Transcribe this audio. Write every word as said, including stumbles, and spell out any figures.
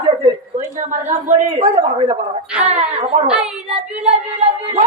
சரி சரி. கோவிந்தா மறக்காம போடு. கோவிந்தா பாரு, கோவிந்தா பாரு. I love you, love you, love you.